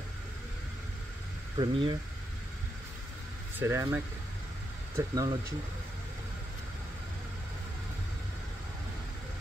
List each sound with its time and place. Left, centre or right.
1.6 s speech: right
3.5 s speech: centre